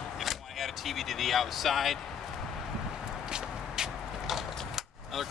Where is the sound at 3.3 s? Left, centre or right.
Centre.